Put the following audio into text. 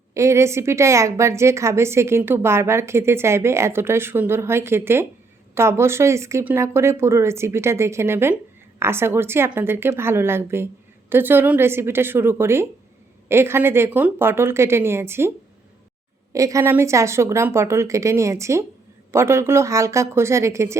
এই রেসিপিটা একবার যে খাবে সে কিন্তু বারবার খেতে চাইবে, এতটাই সুন্দর হয় খেতে। তো অবশ্যই স্কিপ না করে পুরো রেসিপিটা দেখে নেবেন, আশা করছি আপনাদেরকে ভালো লাগবে। তো চলুন রেসিপিটা শুরু করি। এখানে দেখুন পটল কেটে নিয়েছি। এখানে আমি 400 গ্রাম পটল কেটে নিয়েছি। পটলগুলো হালকা খোসা রেখেছি।